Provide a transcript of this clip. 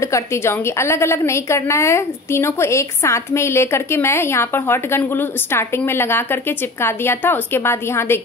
करती जाऊंगी। अलग अलग नहीं करना है, तीनों को एक साथ में ही लेकर के मैं यहाँ पर hot gun glue starting में लगा करके चिपका दिया था। उसके बाद यहाँ देखिए।